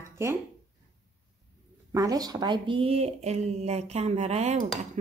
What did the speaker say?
معلش حبايبي الكاميرا وقعت.